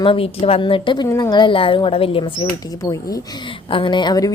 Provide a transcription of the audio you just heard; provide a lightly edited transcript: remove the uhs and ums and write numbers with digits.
വീട്ടിൽ വന്നിട്ട് പിന്നെ ഞങ്ങളെല്ലാവരും കൂടെ വല്യമ്മച്ചിയുടെ വീട്ടിലേക്ക് പോയി. അങ്ങനെ അവർ.